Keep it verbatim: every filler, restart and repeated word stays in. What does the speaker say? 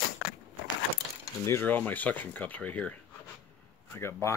And these are all my suction cups right here. I got boxes.